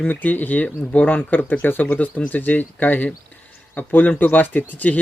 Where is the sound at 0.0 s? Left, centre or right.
Left.